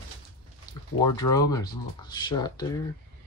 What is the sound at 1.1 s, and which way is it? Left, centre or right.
Speech, centre.